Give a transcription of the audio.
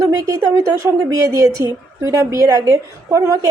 মেয়েকেই তো আমি তোর সঙ্গে বিয়ে দিয়েছি। তুই না বিয়ের আগে পরমাকে।